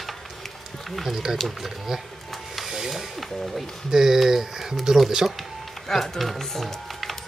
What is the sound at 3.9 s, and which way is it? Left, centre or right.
Speech, centre.